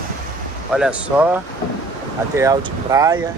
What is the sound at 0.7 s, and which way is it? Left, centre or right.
Speech, centre.